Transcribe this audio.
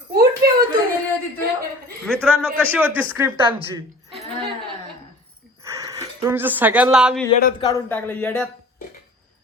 उठले होती, गेली होती तू. मित्रांनो, कशी होती स्क्रिप्ट आमची? तुमच्या सगळ्यांना आम्ही येड्यात काढून टाकलं, येड्यात.